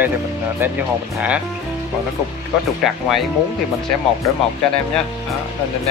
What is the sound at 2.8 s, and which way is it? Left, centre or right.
Speech, centre.